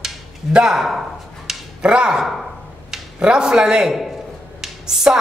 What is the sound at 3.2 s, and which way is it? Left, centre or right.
Speech, centre.